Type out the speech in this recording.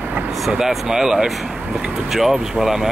So that's my life, looking for jobs while I'm